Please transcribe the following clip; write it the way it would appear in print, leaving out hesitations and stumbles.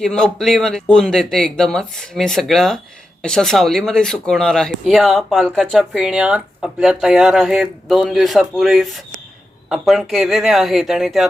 टोपलीमध्ये ऊन देते एकदमच. मी सगळ्या अशा सावलीमध्ये सुकवणार आहे. या पालकाच्या फेण्या आपल्या तयार आहेत. 2 दिवसापूर्वीच आपण केलेल्या आहेत आणि त्या.